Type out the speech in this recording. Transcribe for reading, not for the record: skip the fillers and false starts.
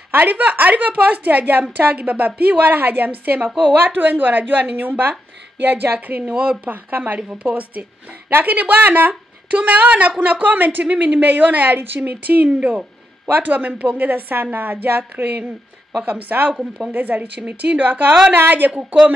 Alivyoposti hajamtagi Baba P wala hajamsema. Kwa hiyo watu wengi wanajua ni nyumba ya Jacqueline Wolper kama alivyoposti. Lakini bwana, tumeona kuna comment mimi nimeiona ya Rich Mitindo. Watu wamempongeza sana Jacqueline, wakamsahau kumpongeza Rich Mitindo, akaona aje kucomment.